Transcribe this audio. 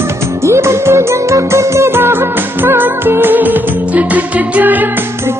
ഈ മണ്ണിൽ ഞങ്ങൾക്കെന്റെ ദാഹം കാറ്റേ.